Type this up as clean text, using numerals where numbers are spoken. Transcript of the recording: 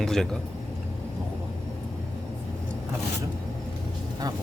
방부제인가? 먹어봐. 하나 먹어줘? 하나.